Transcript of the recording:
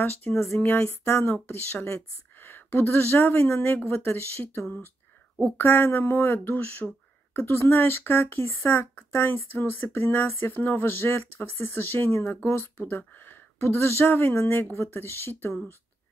На земя и станал пришелец. Подражавай на неговата решителност. Окаяна моя душо, като знаеш как Исак тайнствено се принася в нова жертва всесъжение на Господа, подражавай на неговата решителност.